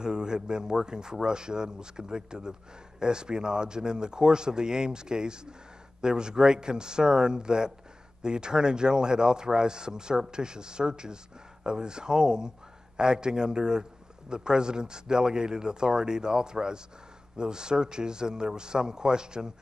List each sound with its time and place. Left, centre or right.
0.0 s speech: right